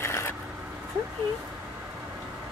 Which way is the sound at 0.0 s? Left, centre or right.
Left.